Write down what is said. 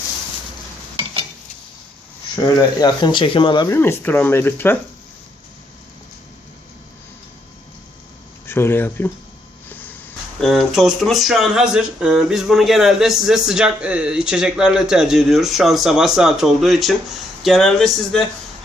Şöyle yakın çekim alabilir miyiz Turan Bey lütfen? Şöyle yapayım. Tostumuz şu an hazır. Biz bunu genelde size sıcak içeceklerle tercih ediyoruz. Şu an sabah saat olduğu için. Genelde siz de